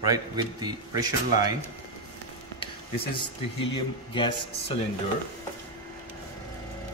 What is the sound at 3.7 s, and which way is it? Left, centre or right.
Speech, centre.